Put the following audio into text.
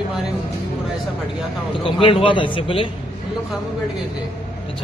मारे, उनकी भी पूरा ऐसा फट गया था। तो कंप्लेंट हुआ था इससे पहले? उन लोग खामोश बैठ गए थे। अच्छा।